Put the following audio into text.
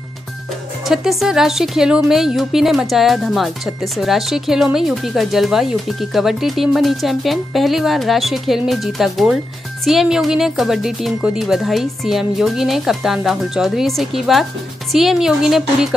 36 राष्ट्रीय खेलों में यूपी ने मचाया धमाल। 36 राष्ट्रीय खेलों में यूपी का जलवा, यूपी की कबड्डी टीम बनी चैंपियन। पहली बार राष्ट्रीय खेल में जीता गोल्ड। सीएम योगी ने कबड्डी टीम को दी बधाई। सीएम योगी ने कप्तान राहुल चौधरी से की बात। सीएम योगी ने पूरी।